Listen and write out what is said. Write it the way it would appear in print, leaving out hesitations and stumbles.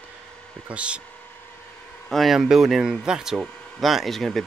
because I am building that up. That is going to be